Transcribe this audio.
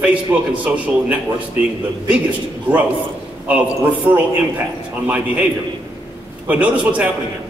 Facebook and social networks being the biggest growth of referral impact on my behavior. But notice what's happening here.